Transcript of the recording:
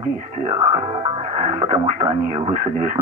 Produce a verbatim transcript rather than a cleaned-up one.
Действиях, потому что они высадились.